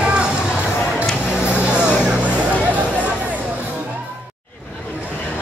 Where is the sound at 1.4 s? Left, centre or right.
Right.